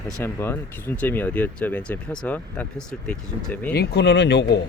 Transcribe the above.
다시 한번 기준점이 어디였죠? 맨 처음 펴서 딱 폈을 때 기준점이 인코너는 요거.